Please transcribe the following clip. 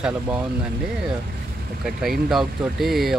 చాలా బాగుందండి. ఒక ట్రైన్ డాగ్ తోటి.